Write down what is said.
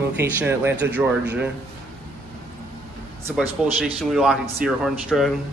Location Atlanta, Georgia. Simplex pull station, we lock exterior horn strobe.